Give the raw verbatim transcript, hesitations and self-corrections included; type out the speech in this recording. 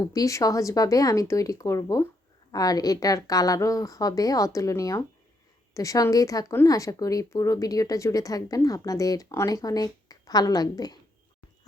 খুবই সহজভাবে আমি তৈরি করব, আর এটার কালারও হবে অতুলনীয়। তো সঙ্গেই থাকুন, আশা করি পুরো ভিডিওটা জুড়ে থাকবেন, আপনাদের অনেক অনেক ভালো লাগবে।